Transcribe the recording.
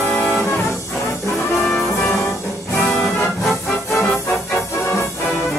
(no speech)